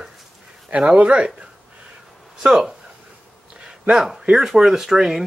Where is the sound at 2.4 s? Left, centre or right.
Centre.